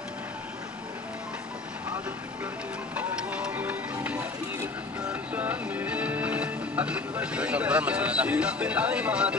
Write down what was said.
Турар массыыната.